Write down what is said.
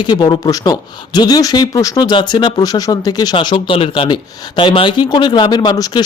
থেকে বড় প্রশ্ন। যদিও সেই প্রশ্ন যাচ্ছে না প্রশাসন থেকে শাসক দলের কানে। তাই মাইকিং করে গ্রামের মানুষকে।